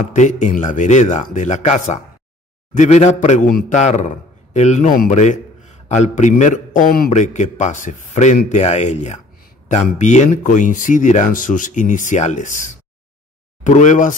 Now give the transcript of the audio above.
Mate en la vereda de la casa. Deberá preguntar el nombre al primer hombre que pase frente a ella. También coincidirán sus iniciales. Pruebas.